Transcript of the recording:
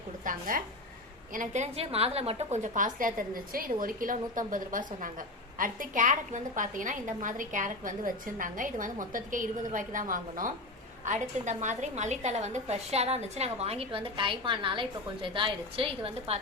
கொடுத்தாங்க. எனக்கு தெரிஞ்சு மாதுளை மட்டும் கொஞ்சம் காஸ்ட்லியாக தெரிஞ்சிச்சு. இது 1 கிலோ 150 ரூபாய் சொன்னாங்க. அடுத்து கேரட் வந்து பார்த்தீங்கன்னா இந்த மாதிரி கேரட் வந்து வச்சுருந்தாங்க. இது வந்து மொத்தத்துக்கே 20 ரூபாய்க்கு தான் வாங்கினோம். அடுத்து இந்த மாதிரி மல்லித்தழை வந்து ஃப்ரெஷ்ஷாக தான் இருந்துச்சு. நாங்கள் வாங்கிட்டு வந்து டைம் ஆனால இப்போ கொஞ்சம் இதாகிடுச்சு. இது வந்து.